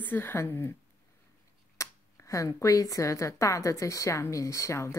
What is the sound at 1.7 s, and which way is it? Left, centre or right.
Speech, left.